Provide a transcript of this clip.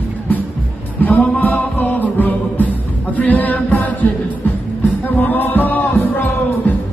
And one more for the road. A 3 a.m. fried chicken. And one more for the road.